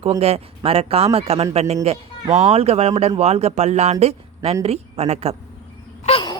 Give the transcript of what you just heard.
மறக்காமல் கமெண்ட் பண்ணுங்க. வாழ்க வளமுடன், வாழ்க பல்லாண்டு. நன்றி, வணக்கம்.